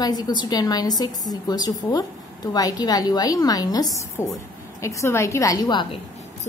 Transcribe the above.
Y is equals to 10 minus x is equals to 4, तो y की value आई -4। X और y की value आ गई।